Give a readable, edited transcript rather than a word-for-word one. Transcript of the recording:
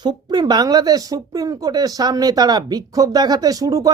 Bangladesh supreme কোর্টের সামনে তারা বিক্ষোভ দেখাতে শুরু করে।